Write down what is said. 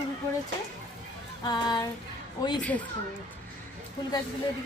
শুরু করেছে আর ওই শেষ করবে ফুল গাছগুলো এদিকে।